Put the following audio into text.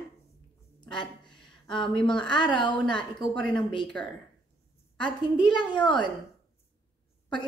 At may mga araw na ikaw pa rin ang baker. At hindi lang yon. Pag